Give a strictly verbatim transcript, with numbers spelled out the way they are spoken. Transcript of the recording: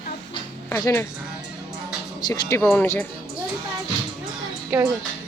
આ છે ને સિક્સટી પાઉન્ડની છે. ક્યાં છે?